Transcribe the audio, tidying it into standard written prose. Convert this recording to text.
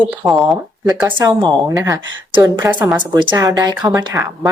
บผอมและก็เศร้าหมองนะคะ จนพระสัมมาสัมพุทธเจ้าได้เข้ามาถามว่า